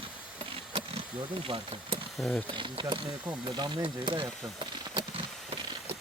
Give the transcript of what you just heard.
Gördün mü farkı? Evet. Yıkatmayı komple damlayıncaya kadar yaptım.